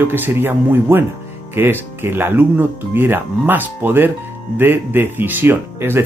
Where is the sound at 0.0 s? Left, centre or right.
Right.